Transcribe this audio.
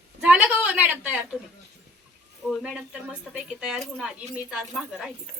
झालं का हो मॅडम तयार तुम्ही? हो मॅडम तर मस्तपैकी तयार होऊन आली, मीच आज मागं राहिली.